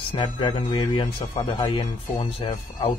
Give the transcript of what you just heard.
Snapdragon variants of other high-end phones have out.